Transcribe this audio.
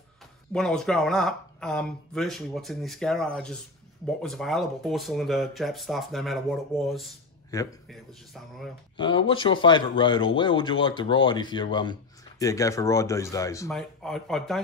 When I was growing up, virtually what's in this garage is what was available. Four-cylinder Jap stuff, no matter what it was. Yep. Yeah, it was just unreal. What's your favourite road, or where would you like to ride if you go for a ride these days? Mate, I don't